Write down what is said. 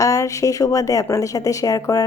আর সেই সুবাদে আপনাদের সাথে শেয়ার করার।